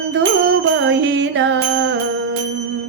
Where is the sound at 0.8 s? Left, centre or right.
Right.